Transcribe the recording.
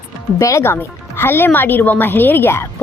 ಬೆಳಗಾವಿ ಹಲ್ಲೆ ಮಾಡಿರುವ ಮಹಿಳೆಯರಿಗೆ.